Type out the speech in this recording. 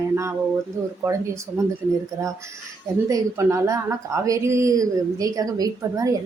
ஏன்னா அவள் வந்து ஒரு குழந்தைய சுமந்துக்கின்னு இருக்கிறா. எந்த இது பண்ணாலும் ஆனால் காவேரி விஜய்க்காக வெயிட் பண்ணுவார்.